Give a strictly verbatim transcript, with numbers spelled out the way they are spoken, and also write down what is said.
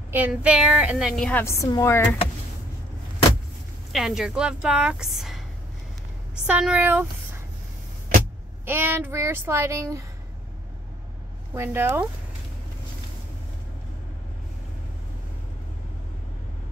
In there, and then you have some more and your glove box, sunroof, and rear sliding window.